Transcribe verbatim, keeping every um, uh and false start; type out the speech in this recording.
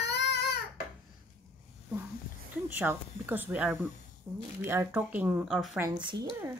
Don't shout because we are we are talking our friends here.